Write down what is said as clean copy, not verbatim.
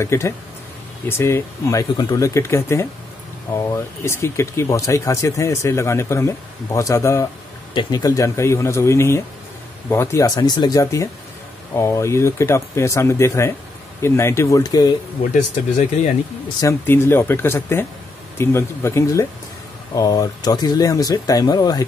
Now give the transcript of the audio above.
Circuit है। इसे micro controller kit कहते हैं और इसकी किट की बहुत सारी खासियत है। इसे लगाने पर हमें बहुत ज़्यादा टेक्निकल जानकारी होना ज़रूरी नहीं है, बहुत ही आसानी से लग जाती है। और ये जो किट आप मेरे सामने देख रहे हैं ये 90 वोल्ट के वोल्टेज स्टेबलाइजर के लिए, यानी कि इससे हम 3 रिले ऑपरेट कर सकते हैं, 3 वर्किंग रिले, और चौथी रिले हम इसे टाइमर और हाई।